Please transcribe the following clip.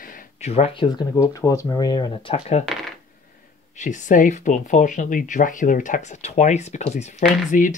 Dracula's going to go up towards Maria and attack her. She's safe, but unfortunately Dracula attacks her twice because he's frenzied.